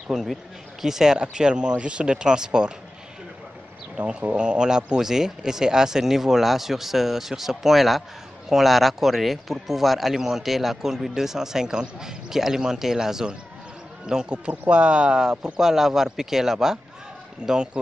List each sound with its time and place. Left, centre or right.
0.1 s speech: centre
3.9 s a man's voice: centre